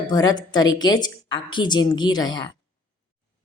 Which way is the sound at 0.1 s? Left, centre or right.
Centre.